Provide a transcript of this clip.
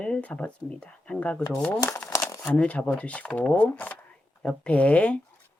잡아줍니다. 삼각으로 반을 접어주시고 옆에